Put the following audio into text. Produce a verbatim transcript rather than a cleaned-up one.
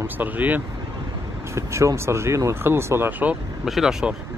مسرجين، تفتشوا مسرجين ونخلصوا العشور، ماشي العشور.